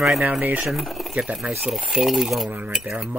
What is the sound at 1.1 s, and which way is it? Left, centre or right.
Speech, centre.